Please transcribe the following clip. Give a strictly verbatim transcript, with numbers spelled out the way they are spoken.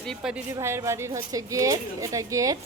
রিপা দিদি ভাইয়ের বাড়ির হচ্ছে গেট, এটা গেট।